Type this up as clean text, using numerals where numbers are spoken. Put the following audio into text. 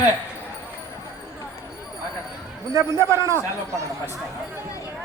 ಮುಂದೆ ಮುಂದೆ ಬರೋಣ. ಚಾಲು ಮಾಡೋಣ ಫಸ್ಟ್.